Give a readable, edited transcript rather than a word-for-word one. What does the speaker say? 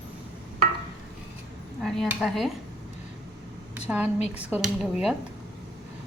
आणि आता हे छान मिक्स करून घेऊयात.